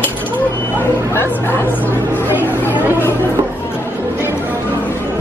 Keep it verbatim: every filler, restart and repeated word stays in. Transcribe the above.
That's fast.